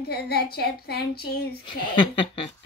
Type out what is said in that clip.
To the chips and cheesecake.